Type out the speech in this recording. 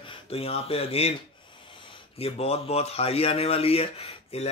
तो यहाँ पे अगेन ये बहुत बहुत हाई आने वाली है।